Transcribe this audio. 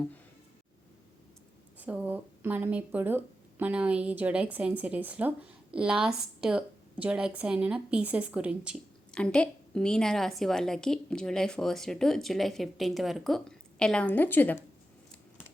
So మనం ఇప్పుడు మన ఈ జోడియాక్ సైన్ సిరీస్లో last zodiac sign అయిన పీసెస్ గురించి, అంటే మీనరాశి వాళ్ళకి July 1 to July 15 వరకు ఎలా ఉందో చూద్దాం.